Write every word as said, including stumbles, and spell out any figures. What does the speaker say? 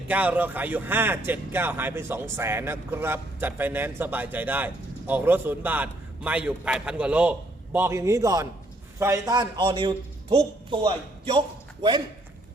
เก้าเราขายอยู่ ห้าเจ็ดเก้า หายไป สองแสนนะครับ จัดไฟแนนซ์สบายใจได้ ออกรถศูนย์บาท มาอยู่ แปดพัน กว่าโล บอกอย่างนี้ก่อนไทรทัน All New ทุกตัวยกเว้น